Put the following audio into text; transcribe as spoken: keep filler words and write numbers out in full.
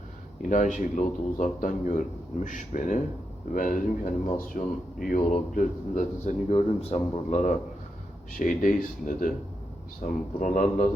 Yine aynı şekilde o da uzaktan görmüş beni. Ben dedim ki animasyon iyi olabilir dedim. Zaten seni gördüm, sen buralara şey değilsin dedi. Sen buralarla.